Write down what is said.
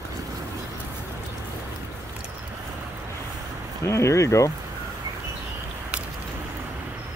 Yeah, here you go.